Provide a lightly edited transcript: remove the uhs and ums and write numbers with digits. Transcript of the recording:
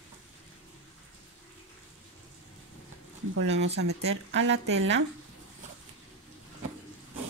Volvemos a meter a la tela.